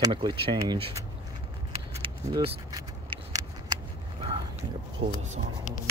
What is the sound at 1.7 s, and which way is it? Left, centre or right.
Vehicle, centre.